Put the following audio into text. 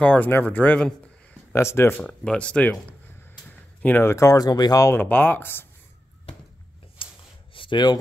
Car's never driven, that's different, but still, you know, the car's going to be hauled in a box. Still.